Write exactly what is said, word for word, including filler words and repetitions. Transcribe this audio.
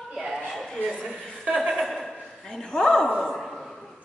Yeah. I know.